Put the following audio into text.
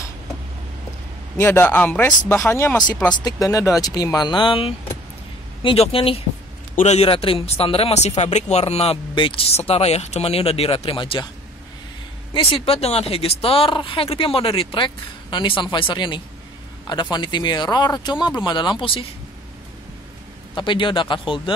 Ini ada armrest, bahannya masih plastik dan ada laci penyimpanan. Ini joknya nih udah di retrim, standarnya masih fabric warna beige setara ya, cuman ini udah di retrim aja. Ini seatbelt dengan hegister, hand gripnya mode retract. Nah, ini sun visornya nih. Ada vanity mirror, cuma belum ada lampu sih. Tapi dia udah card holder.